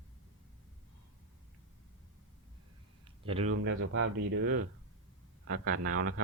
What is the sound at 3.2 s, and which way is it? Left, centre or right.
Speech, centre.